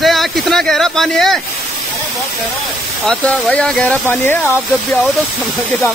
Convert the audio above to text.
यहाँ कितना गहरा पानी है? अच्छा भाई, यहाँ गहरा पानी है, आप जब भी आओ तो संभल के जाना।